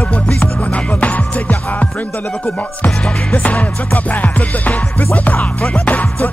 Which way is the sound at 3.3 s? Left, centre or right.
Left.